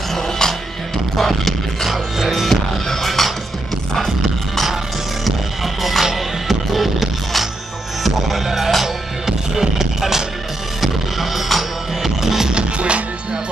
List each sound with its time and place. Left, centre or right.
0.1 s music: centre
1.9 s music: centre
2.5 s music: centre
5.2 s music: centre
12.5 s music: right